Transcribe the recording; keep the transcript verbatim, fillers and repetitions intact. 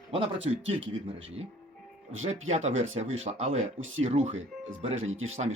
Вона працює тільки від мережі. Вже п'ята версія вийшла, але усі рухи збережені ті ж самі.